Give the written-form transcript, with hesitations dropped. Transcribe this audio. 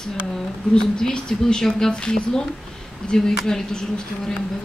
«Грузом 200», был еще «Афганский излом», где вы играли тоже русского Рэмбо.